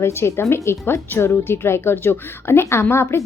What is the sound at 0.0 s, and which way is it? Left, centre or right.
Speech, left.